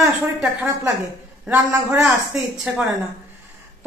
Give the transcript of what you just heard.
শরীরটা খারাপ লাগে, রান্নাঘরে আসতে ইচ্ছে করে না।